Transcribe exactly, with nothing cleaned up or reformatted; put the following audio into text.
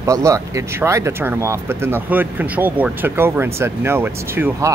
But look, it tried to turn them off, but then the hood control board took over and said, no, it's too hot.